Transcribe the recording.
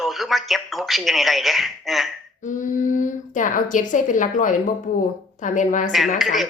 คือมาเก็บ64นี่ได้เด้เออ อืมจ้ะเอาเก็บใส่เป็นหลักร้อยแม่นบ่ปู่ถ้าแม่นว่าสิมา แม่นคือเล สาม